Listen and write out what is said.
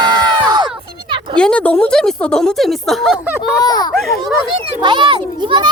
얘네 너무 재밌어, 너무 재밌어. 과연 이번에.